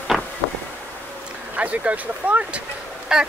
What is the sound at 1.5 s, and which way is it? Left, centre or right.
Speech, centre.